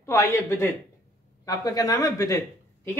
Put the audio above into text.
तो आइए विदित, आपका क्या नाम है? विदित, ठीक।